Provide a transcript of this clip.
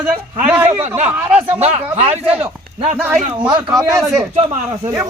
ના, એ તો મારા છે, મને ખબર છે. ના, ના, એ મને ખબર છે. ચો મારા છે? એ.